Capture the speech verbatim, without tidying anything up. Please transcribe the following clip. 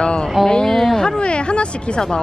어. 매일 하루에 하나씩 기사 나와요.